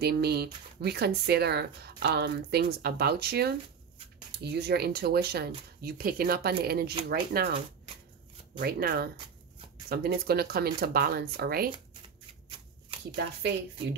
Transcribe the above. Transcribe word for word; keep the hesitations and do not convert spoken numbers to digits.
They may reconsider um, things about you. Use your intuition. You picking up on the energy right now. Right now. Something is gonna come into balance, all right? Keep that faith. You